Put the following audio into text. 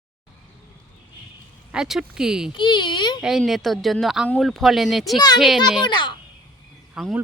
আর ছুটকি, কি? এই নে তোর জন্য আঙুল ফল এনেছি, খেয়ে নে। না। আঙুল।